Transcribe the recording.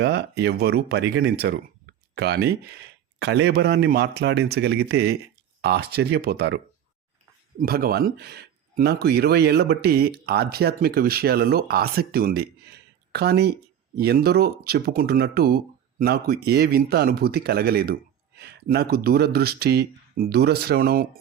ఎవ్వరూ పరిగణించరు. కానీ కళేబరాన్ని మాట్లాడించగలిగితే ఆశ్చర్యపోతారు. భగవాన్, నాకు 20 ఏళ్ల బట్టి ఆధ్యాత్మిక విషయాలలో ఆసక్తి ఉంది. కానీ ఎందరో చెప్పుకుంటున్నట్టు నాకు ఏ వింత అనుభూతి కలగలేదు. నాకు దూరదృష్టి, దూరశ్రవణం.